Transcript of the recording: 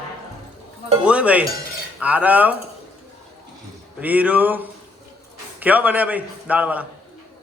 ઓય ભાઈ આરવ, વીરુ, કેવા બન્યા ભાઈ દાળવાળા?